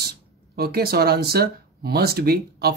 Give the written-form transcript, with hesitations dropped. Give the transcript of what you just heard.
Okay, so our answer must be